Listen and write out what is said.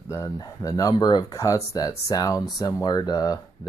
The number of cuts that sound similar to